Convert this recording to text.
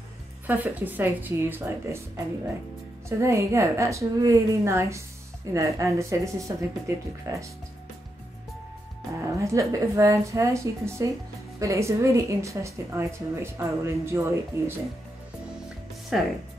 Perfectly safe to use like this anyway. So there you go, that's a really nice, you know, and I said this is something I did request. Has a little bit of wear and tear, as you can see, but it is a really interesting item which I will enjoy using. So.